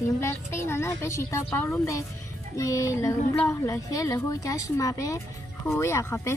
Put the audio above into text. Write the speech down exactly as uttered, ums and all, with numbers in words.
Tìm lại cái nó nó bé chỉ tao bao luôn bé thì lỡ lo lỡ thế lỡ hui trái mà bé hui à khó bé.